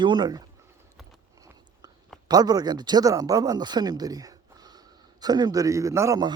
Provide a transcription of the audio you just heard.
기운을 밟으라고 했는데 제대로 안 밟았나, 스님들이. 스님들이 이거 나라만.